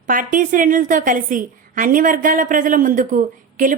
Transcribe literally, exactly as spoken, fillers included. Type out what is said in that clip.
Party శ్రేణులతో కలిసి అన్ని వర్గాల ప్రజల ముందుకు గెలుపు.